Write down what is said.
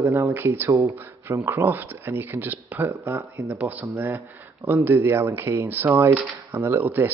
With an Allen key tool from Croft, and you can just put that in the bottom there, undo the Allen key inside, and the little disc.